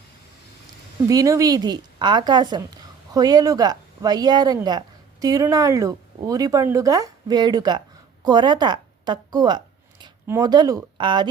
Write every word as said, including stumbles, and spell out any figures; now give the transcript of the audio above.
వినువీధి ఆకాశం. హొయలుగా వయ్యారంగా. తిరునాళ్ళు ఊరి పండుగ, వేడుక. కొరత తక్కువ. మొదలు ఆది.